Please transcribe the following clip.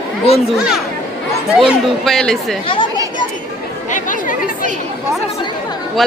বন্ধু বন্ধু পাইলেছে।